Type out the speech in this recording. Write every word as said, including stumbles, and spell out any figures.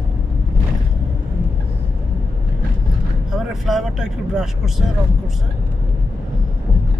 আবার ফ্লাইওভারটা একটু ব্রাশ করছে, রং করছে।